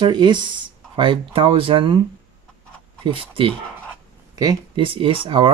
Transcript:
Is 5050. Okay, this is our